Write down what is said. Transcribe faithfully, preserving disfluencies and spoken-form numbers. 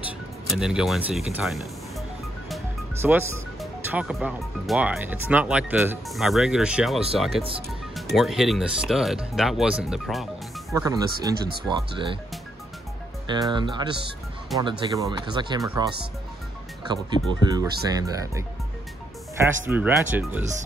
And then go in so you can tighten it. So let's talk about why. It's not like the my regular shallow sockets weren't hitting the stud. That wasn't the problem. Working on this engine swap today, and I just wanted to take a moment because I came across a couple people who were saying that a pass-through ratchet was